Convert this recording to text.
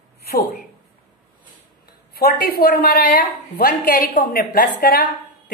4। 44 हमारा आया, 1 कैरी को हमने प्लस करा।